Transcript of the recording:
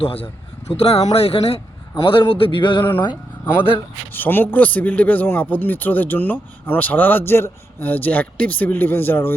14,000। সুতরাং আমরা এখানে আমাদের মধ্যে বিভাজনা নয়, আমাদের সমগ্র সিভিল ডিফেন্স এবং আপদ মিত্রদের জন্য আমরা সারা রাজ্যের যে active civil defence যারা রয়েছে।